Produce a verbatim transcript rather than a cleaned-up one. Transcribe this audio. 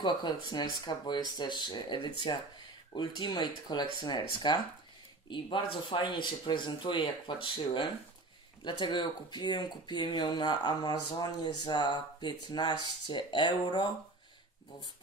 Kolekcjonerska, bo jest też edycja Ultimate kolekcjonerska i bardzo fajnie się prezentuje, jak patrzyłem. Dlatego ją kupiłem. Kupiłem ją na Amazonie za piętnaście euro, bo w